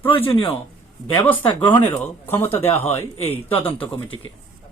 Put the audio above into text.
প্রয়োজনীয় ব্যবস্থা গ্রহণেরও ক্ষমতা দেওয়া হয় এই তদন্ত কমিটিকে।